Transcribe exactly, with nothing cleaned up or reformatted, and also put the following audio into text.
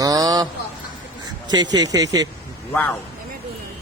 อ๋อ เคเคเคเค ว้าว